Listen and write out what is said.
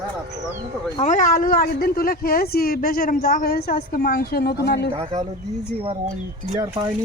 আমার আলু আগের দিন তুলে খেয়েছি, বেশ এরকম যা হয়েছে আজকে মাংস নতুন আলু। ঢাকা আলু দিয়েছি, এবার ওই টিলার পাইনি।